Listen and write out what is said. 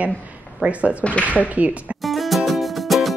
Bracelets, which is so cute.